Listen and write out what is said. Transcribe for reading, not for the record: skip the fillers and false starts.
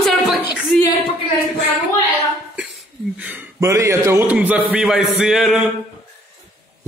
Era para que era para que não era. Maria, teu último desafio vai ser.